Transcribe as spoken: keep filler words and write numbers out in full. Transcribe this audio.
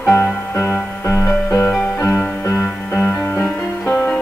(no speech)